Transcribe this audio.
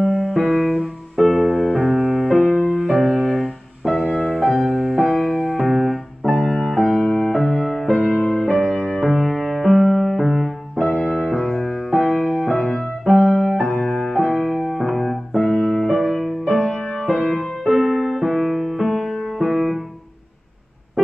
(no speech)